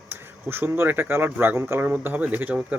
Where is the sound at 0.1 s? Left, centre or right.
Right.